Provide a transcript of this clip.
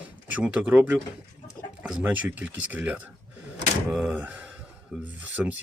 Чому так роблю? Зменшую кількість крилят. Самці.